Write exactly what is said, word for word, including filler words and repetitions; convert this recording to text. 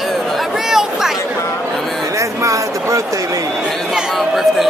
A real fight. I mean, And that's my the birthday lady. And it's my mom's birthday.